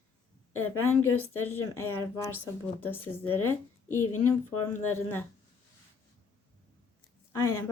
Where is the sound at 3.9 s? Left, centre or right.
Left.